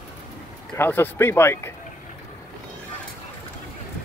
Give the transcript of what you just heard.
How's the speed bike?